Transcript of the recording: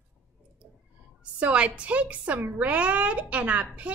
So I take some red and I paint.